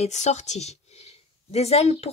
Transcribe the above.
Est sortie. Des ailes pour.